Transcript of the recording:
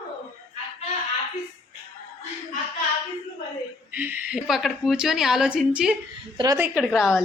అక్కడ కూర్చొని ఆలోచించి తర్వాత ఇక్కడికి రావాలి.